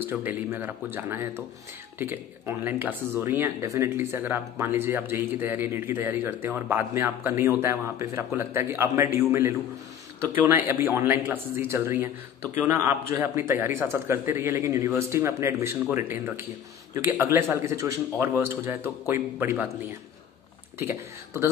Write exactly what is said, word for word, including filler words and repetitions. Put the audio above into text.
Of Delhi में अगर आपको जाना है तो ठीक है, ऑनलाइन क्लासेस हो रही हैं डेफिनेटली से। अगर आप मान लीजिए आप जेई की तैयारी, नीट की तैयारी करते हैं और बाद में आपका नहीं होता है वहाँ पे, फिर आपको लगता है कि अब मैं डीयू में ले लूँ, तो क्यों ना अभी ऑनलाइन क्लासेस ही चल रही हैं, तो क्यों ना आप जो है अपनी तैयारी साथ साथ करते रहिए, लेकिन यूनिवर्सिटी में अपने एडमिशन को रिटेन रखिए, क्योंकि अगले साल की सिचुएशन और वर्स्ट हो जाए तो कोई बड़ी बात नहीं है। ठीक है, तो।